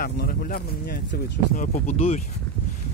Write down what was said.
Регулярно міняється вид, щось нове побудують.